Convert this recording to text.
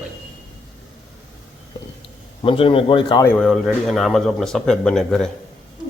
મંચુરિયનની ગોળી કાળી હોય ઓલરેડી અને આમાં જો આપણે સફેદ બને ઘરે.